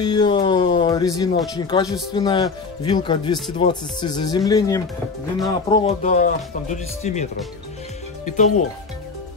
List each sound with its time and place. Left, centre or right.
0.0 s speech: centre